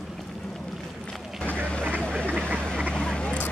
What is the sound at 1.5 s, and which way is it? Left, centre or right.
Vehicle, left.